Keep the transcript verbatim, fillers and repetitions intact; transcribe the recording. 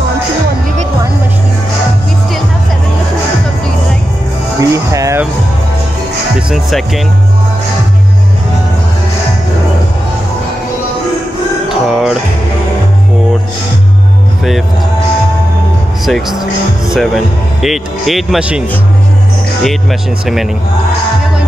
Gone through only with one machine. We still have seven machines to complete, right? We have this in second, third, fourth, fifth, sixth, seven, eight. Eight machines. Eight machines remaining. We are going.